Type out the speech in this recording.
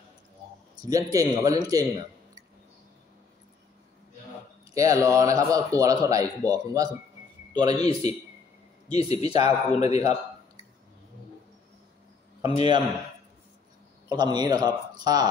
เลี้ยงเก่งเหรอว่าเลี้ยงเก่งเหรอ แก้รอนะครับว่าตัวละเท่าไหร่คุณบอกคุณว่า ตัวละ20 20วิชาคูณไปสิครับ ธรรมเนียม เขาทำงี้นะครับค่า